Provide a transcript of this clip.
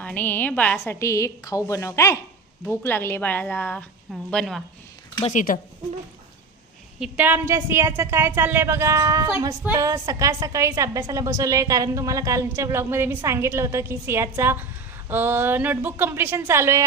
आणि बाळासाठी खाऊ बनव. काय भूक लागली बाळाला. बनवा. बस इथं. इथं आमच्या सियाचं काय चाललंय बघा. मस्त सकाळ सकाळीच अभ्यासाला बसवलंय, कारण तुम्हाला कालच्या ब्लॉगमध्ये मी सांगितलं होतं की सियाचा नोटबुक कम्प्लिशन चालू आहे.